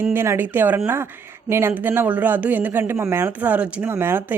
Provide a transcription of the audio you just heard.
అని అడిగితే ఎవరన్నా నేను ఎంత తిన్నా ఒళ్ళు రాదు, ఎందుకంటే మా మేనత్త సారు వచ్చింది, మా మేనత్త.